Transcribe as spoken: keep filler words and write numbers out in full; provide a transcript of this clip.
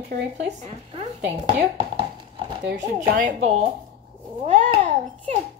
Fury, please? Uh-huh. Thank you. There's your giant bowl. Whoa, it's so